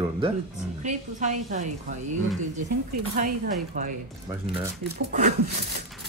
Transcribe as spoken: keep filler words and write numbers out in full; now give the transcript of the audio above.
그런데? 그렇지. 음. 크레이프 사이사이 과일. 이것도 이제 생크림 사이사이 과일. 맛있네. 이 포크가 없어.